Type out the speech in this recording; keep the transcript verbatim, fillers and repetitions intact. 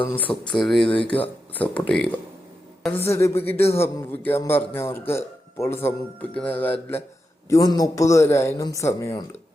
Subscribe ചെയ്ത് വയ്ക്കുക, support ചെയ്യുക. സർട്ടിഫിക്കറ്റ് സമർപ്പിക്കാൻ പറഞ്ഞവർക്ക് ഇപ്പോൾ സമർപ്പിക്കുന്ന കാര്യമില്ല. ജൂൺ മുപ്പത് വരെ അതിനും സമയമുണ്ട്.